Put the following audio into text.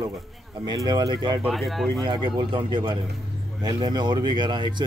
का। अब मोहल्ले वाले क्या है, डर के कोई नहीं आके बोलता उनके बारे में। मोहल्ले में और भी घर हैं, एक से।